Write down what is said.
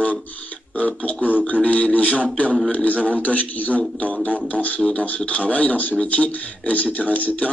pour que les gens perdent les avantages qu'ils ont dans ce travail, dans ce métier, etc., etc.